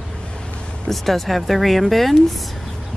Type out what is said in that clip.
This does have the ram bins.